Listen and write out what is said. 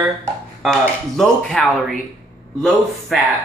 Low calorie, low fat.